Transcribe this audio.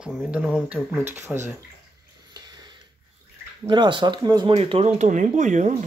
Comida não vamos ter muito o que fazer. Engraçado que meus monitores não estão nem boiando.